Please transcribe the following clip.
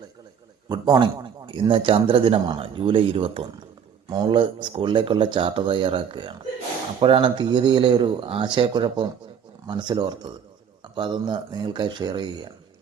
Good morning. ഇന്ന് ചന്ദ്രദിനമാണ്, July 21. മോള് സ്കൂളിലേക്കുള്ള chart തയ്യാറാക്കുകയാണ്. അപ്പോഴാണ് തീയതിയിലെ ഒരു ആശയക്കുഴപ്പം മനസ്സിലോർത്തത്. അപ്പോൾ അതൊന്ന് നിങ്ങൾക്കായി ഷെയർ ചെയ്യുകയാണ്.